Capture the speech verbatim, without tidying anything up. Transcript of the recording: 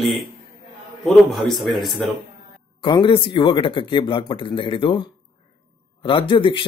ಪೂರ್ವಭಾವಿ ಸಭೆ ನಡೆಸಿದರು. ಕಾಂಗ್ರೆಸ್ ಯುವ ಘಟಕಕ್ಕೆ ಬ್ಲಾಕ್ ಮಟ್ಟದಿಂದ ಹಿಡಿದು ರಾಜ್ಯಾಧ್ಯಕ್ಷ.